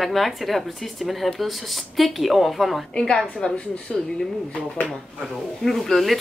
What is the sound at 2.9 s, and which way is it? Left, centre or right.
A woman's voice, centre.